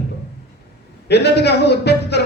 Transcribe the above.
என்னத்துக்காக? உற்பத்தி.